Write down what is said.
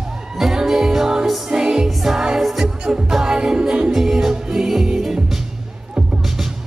Landed on a snake's eyes, took a bite and ended up bleeding.